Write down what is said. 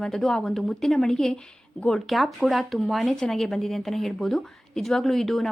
ಆ ಒಂದು ಮುತ್ತಿನ ಮಣಿಗೆ ಗೋಲ್ಡ್ ಕ್ಯಾಪ್ ಕೂಡ ತುಂಬಾ ಚೆನ್ನಾಗಿ ಬಂದಿದೆ ಅಂತಲೇ ಹೇಳ್ಬೋದು. ನಿಜವಾಗ್ಲೂ ಇದು.